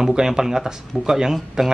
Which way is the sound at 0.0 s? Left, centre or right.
Centre.